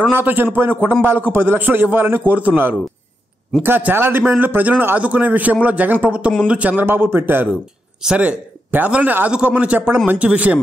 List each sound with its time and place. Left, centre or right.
0.1 s a man's voice: right